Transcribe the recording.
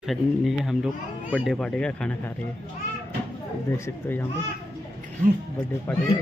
Finally हम लोग birthday party का खाना खा रहे हैं, देख सकते हो यहाँ पे बर्थडे पार्टी का।